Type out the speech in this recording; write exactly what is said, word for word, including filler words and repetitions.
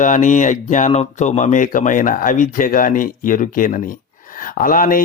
కానీ అజ్ఞానంతో మమేకమైన అవిద్య గాని ఎరుకేనని, అలానే.